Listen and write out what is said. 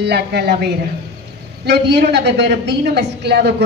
La calavera. Le dieron a beber vino mezclado con